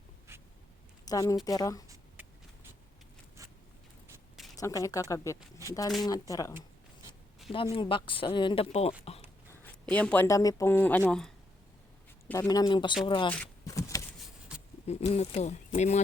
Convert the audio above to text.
Daming tira. Saan kaya ikakabit? Daming nga tira, oh. Daming box. Ayun na po. Ayan po, ang dami pong ano. Dami naming basura. Ano to? May mga